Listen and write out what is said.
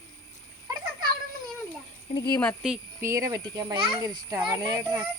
എനിക്ക് ഈ മത്തി പീര പറ്റിക്കാൻ ഭയങ്കര ഇഷ്ടമാണ്. ചേട്ടൻ.